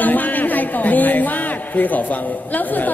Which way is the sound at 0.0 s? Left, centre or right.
Left.